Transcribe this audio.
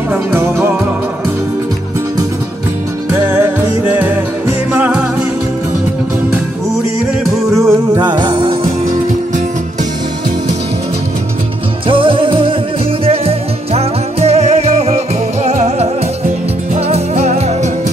언덕 너머 내일의 희망이 우리를 부른다. 젊은 그대 잠 깨어보라.